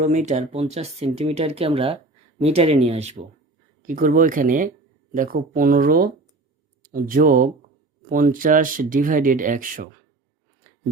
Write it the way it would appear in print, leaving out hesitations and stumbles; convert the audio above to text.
Metre 50 সেন্টিমিটারকে আমরা মিটারে নিয়ে আসব। কি করব এখানে দেখো, 15 যোগ 50 ডিভাইডেড 100।